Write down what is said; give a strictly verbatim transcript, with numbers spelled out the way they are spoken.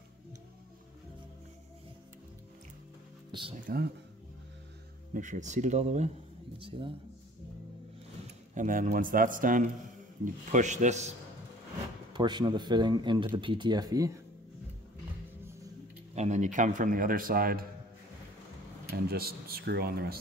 Just like that. Make sure it's seated all the way. You can see that. And then once that's done, you push this portion of the fitting into the P T F E. And then you come from the other side and just screw on the rest.